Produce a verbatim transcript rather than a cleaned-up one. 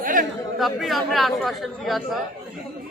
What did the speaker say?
तब भी हमने आश्वासन दिया था।